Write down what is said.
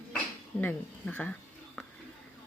1นะคะ